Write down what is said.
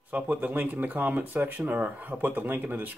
So I'll put the link in the comment section, or I'll put the link in the description.